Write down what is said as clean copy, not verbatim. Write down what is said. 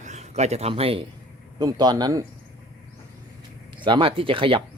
ก็จะทำให้ นุ่มตอนนั้น สามารถที่จะขยับ